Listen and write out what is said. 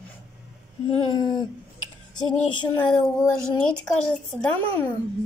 Сегодня еще надо увлажнить, кажется, да, мама?